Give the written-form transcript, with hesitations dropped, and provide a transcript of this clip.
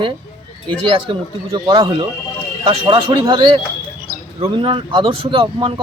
এই যে আজকে মূর্তি পুজো করা হলো, তা সরাসরিভাবে রবীন্দ্রনাথ আদর্শকে অপমান।